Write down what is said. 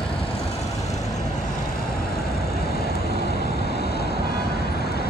(no speech)